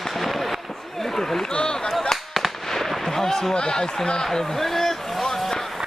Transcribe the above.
اقتحام ثوار بحي سليمان الحلبي.